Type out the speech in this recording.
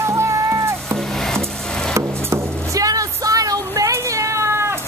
Genocidal maniac!